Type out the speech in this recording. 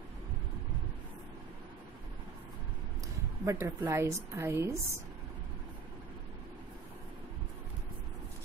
Butterfly's eyes.